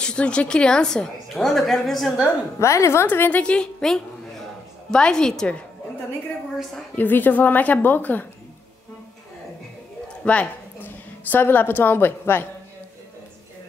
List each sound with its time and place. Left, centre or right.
0.0 s a woman's voice: centre
2.6 s a woman's voice: left
3.1 s a woman's voice: left; by 5.6 s centre
7.0 s speech: left
10.2 s a woman's voice: centre